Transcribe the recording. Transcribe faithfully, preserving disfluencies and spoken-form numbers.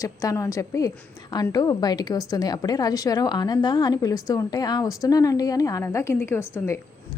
చెప్తాను అని చెప్పి అంటూ బయటికి వస్తుంది. అప్పుడే రాజేశ్వరరావు ఆనంద అని పిలుస్తూ ఉంటే ఆ వస్తున్నానండి అని ఆనంద కిందికి వస్తుంది.